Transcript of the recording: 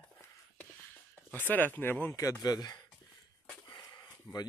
Ha szeretnél, van kedved, vagy